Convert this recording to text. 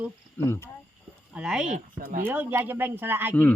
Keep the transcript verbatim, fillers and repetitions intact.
อืม อะไร เดี๋ยวยายจะแบ่งสละให้กิน